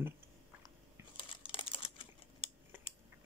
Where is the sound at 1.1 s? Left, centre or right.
Left.